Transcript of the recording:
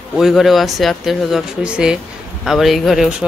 ওই ঘরেও আছে আত্মীয় স্বজন শুইছে, আবার এই ঘরেও।